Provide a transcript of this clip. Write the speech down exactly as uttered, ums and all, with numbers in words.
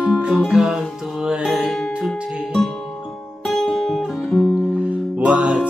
เข้าข้างตัวเองทุกที ว่า